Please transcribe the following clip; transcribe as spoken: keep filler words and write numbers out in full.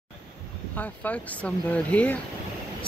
Hi folks, Sunbird here.